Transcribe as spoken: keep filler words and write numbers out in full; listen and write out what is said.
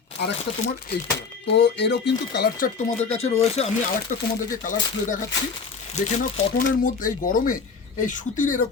আর একটা তোমার এই কালার। তো এরও কিন্তু কালার চার্ট তোমাদের কাছে রয়েছে। আমি আর একটা তোমাদেরকে কালার খুলে দেখাচ্ছি, দেখে নাও। কটনের মধ্যে এই গরমে এই সুতির এরকম।